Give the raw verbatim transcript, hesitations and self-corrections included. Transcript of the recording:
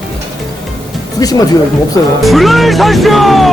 두 개씩만 줘요. 이거 없어요. 줄을 서시오!